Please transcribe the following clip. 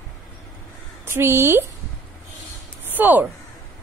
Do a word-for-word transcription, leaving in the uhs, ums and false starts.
three, four.